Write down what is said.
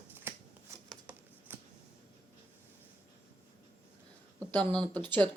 От там на початку.